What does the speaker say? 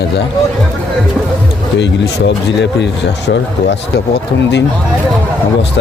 যায়। তো এইগুলি সব জিলাপির আসর। তো আজকে প্রথম দিন অবস্থা।